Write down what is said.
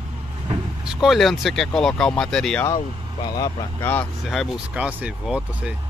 Escolhendo se você quer colocar o material pra lá, pra cá, você vai buscar, você volta, você.